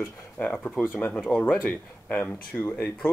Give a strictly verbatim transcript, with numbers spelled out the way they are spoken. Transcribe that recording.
Uh, a proposed amendment already um, to a